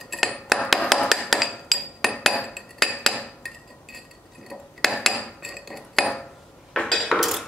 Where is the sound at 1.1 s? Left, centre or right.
Centre.